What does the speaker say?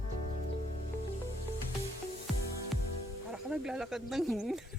Para ka naglalakad ng